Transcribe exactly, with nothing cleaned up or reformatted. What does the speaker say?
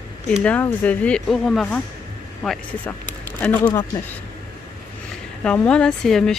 Et là, vous avez au romarin. Ouais, c'est ça. un euro vingt-neuf. Alors moi, là, c'est mes